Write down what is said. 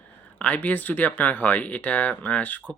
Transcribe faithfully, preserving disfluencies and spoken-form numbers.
IBS যদি আপনার হয়, এটা খুব।